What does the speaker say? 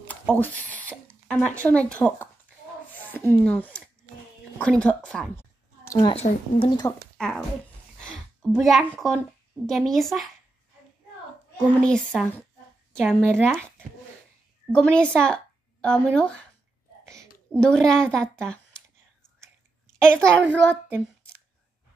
Oh, I'm actually going to talk. No, I'm going to talk fine. I'm going to talk out. Biancon Gamisa, Gomrisa Camera, Gomrisa Amino, Doradata. It's rotten.